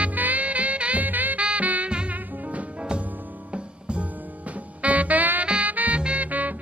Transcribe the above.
(no speech)